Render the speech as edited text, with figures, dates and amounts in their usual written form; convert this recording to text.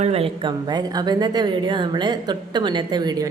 Welcome back. അപ്പോൾ ഇന്നത്തെ video നമ്മൾ തൊട്ട് മുന്നത്തെ വീഡിയോ.